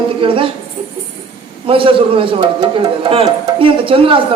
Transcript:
ಅಂತ ಕೇಳಿದೆ, ಮಹಿಷಾಸುರನ ವೇಷ ಮಾಡಿದ್ದೆ ಕೇಳಿದೆ. ನೀ ಅಂತ ಚಂದ್ರಹಾಸನ.